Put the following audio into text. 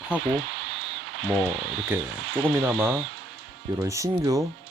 하고 뭐 이렇게 조금이나마 이런 신규